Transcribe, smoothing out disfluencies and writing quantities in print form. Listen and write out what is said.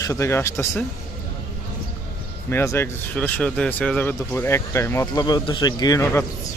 থেকে আসতেছে। মিরাজ এক সুরেশ্বর থেকে ছেড়ে যাবে দুপুর 1টায়। মতলবের উদ্দেশ্যে গ্রিন ওটা।